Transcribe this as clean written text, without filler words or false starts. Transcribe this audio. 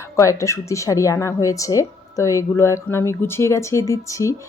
কয়েকটা সুতি শাড়ি আনা হয়েছে। তো এগুলো এখন আমি গুছিয়ে গাছিয়ে দিচ্ছি।